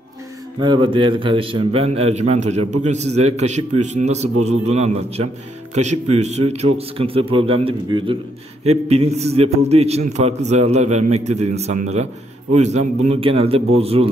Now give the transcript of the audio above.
Merhaba değerli kardeşlerim, ben Ercüment Hoca. Bugün sizlere kaşık büyüsünün nasıl bozulduğunu anlatacağım. Kaşık büyüsü çok sıkıntılı, problemli bir büyüdür. Hep bilinçsiz yapıldığı için farklı zararlar vermektedir insanlara. O yüzden bunu genelde bozdururlar.